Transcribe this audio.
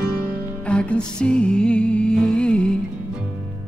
I can see.